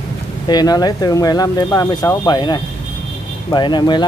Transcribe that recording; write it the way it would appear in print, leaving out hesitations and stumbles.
Thì nó lấy từ 15 đến 36, 7 này. 7 này, 15.